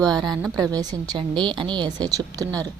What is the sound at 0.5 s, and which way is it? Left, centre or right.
Speech, centre.